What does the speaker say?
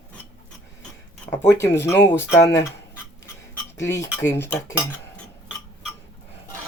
А потім знову стане клійким таким.